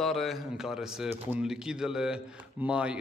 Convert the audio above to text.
În care se pun lichidele, mai